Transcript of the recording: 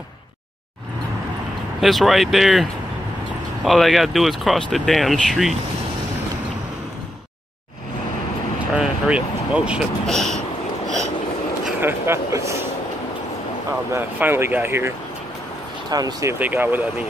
It's right there. All I got to do is cross the damn street. All right, hurry up. Oh shit. Oh man, finally got here. Time to see if they got what I need.